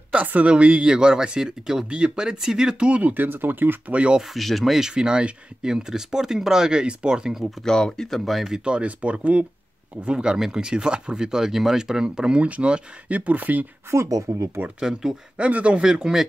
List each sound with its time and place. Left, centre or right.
0.1 s speech: right; by 2.9 s centre
2.9 s speech: right
3.8 s speech: right
4.2 s speech: centre
4.7 s speech: centre
7.6 s speech: centre
8.3 s speech: centre
8.5 s speech: right
10.0 s speech: centre; by 13.7 s right
13.8 s speech: right
14.8 s speech: centre
15.3 s speech: right
15.8 s speech: centre